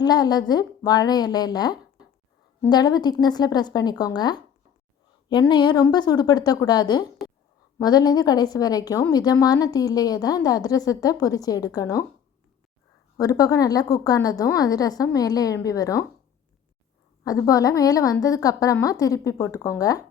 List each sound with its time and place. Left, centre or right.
0.0 s a woman's voice: centre
13.1 s a woman's voice: centre
17.2 s a woman's voice: centre